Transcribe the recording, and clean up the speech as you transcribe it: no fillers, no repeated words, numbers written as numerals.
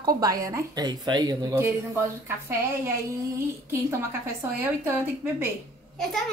Cobaia, né? É isso aí, eu não gosto. Porque ele não gosta de café e aí quem toma café sou eu, então eu tenho que beber. Eu também.